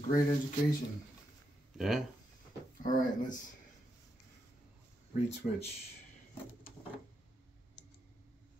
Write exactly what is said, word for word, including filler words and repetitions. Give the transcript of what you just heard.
Great education. Yeah. All right, let's reed switch.